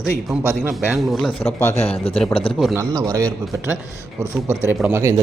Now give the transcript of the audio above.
இப்போ பார்த்தீங்கன்னா பெங்களூரில் சிறப்பாக இந்த திரைப்படத்திற்கு ஒரு நல்ல வரவேற்பு பெற்ற ஒரு சூப்பர் திரைப்படமாக இந்த